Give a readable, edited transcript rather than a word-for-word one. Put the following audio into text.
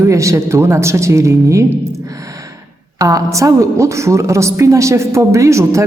Się tu, na trzeciej linii, a cały utwór rozpina się w pobliżu.